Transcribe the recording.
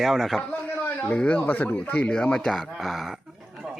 แล้วนะครับ หรือวัสดุที่เหลือมาจาก